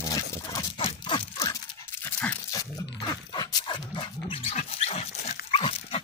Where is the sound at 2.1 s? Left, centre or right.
Centre.